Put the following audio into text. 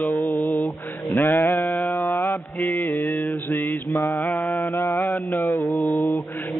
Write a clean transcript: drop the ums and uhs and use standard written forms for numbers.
Soul. Now I'm His, He's mine, I know.